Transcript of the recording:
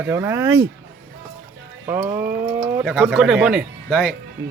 เจ้านาย ป๊อด คนได้บ่นี่ ได้